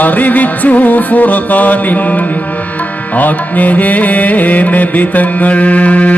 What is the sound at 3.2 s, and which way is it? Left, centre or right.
Music, left.